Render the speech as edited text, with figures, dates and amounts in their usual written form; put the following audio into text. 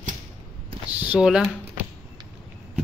16।